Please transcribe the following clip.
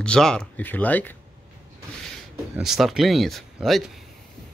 Jar, if you like, and start cleaning it, right?